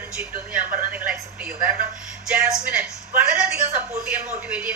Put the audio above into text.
ജിന്റോ എന്ന് ഞാൻ പറഞ്ഞാൽ നിങ്ങൾ അക്സെപ്റ്റ് ചെയ്യോ? കാരണം ജാസ്മിനെ വളരെയധികം സപ്പോർട്ട് ചെയ്യാൻ, മോട്ടിവേറ്റ് ചെയ്യാൻ.